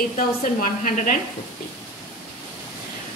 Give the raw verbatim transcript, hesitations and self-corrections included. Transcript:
Eight thousand one hundred and fifty.